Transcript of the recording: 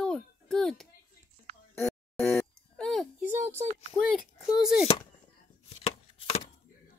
Door. Good. He's outside. Quick, close it.